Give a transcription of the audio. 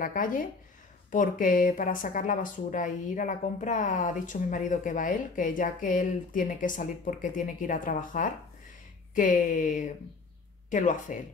La calle, porque para sacar la basura y ir a la compra ha dicho mi marido que va él, que ya que él tiene que salir porque tiene que ir a trabajar, que lo hace él.